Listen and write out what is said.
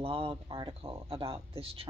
Blog article about this.